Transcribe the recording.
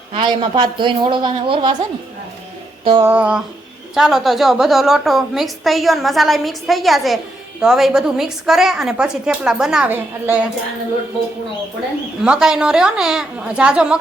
હા, એમાં ભાત ધોઈને ઓળવા ઓરવા છે ને. તો ચાલો, તો જો બધો લોટો મિક્સ થઈ ગયો ને મસાલા મિક્સ થઈ ગયા છે, તો હવે એ બધું મિક્સ કરે અને પછી થેપલા બનાવે. એટલે આનો લોટ બહુ કૂણો પડે ને. મકાઈનો રહ્યો ને જાજો.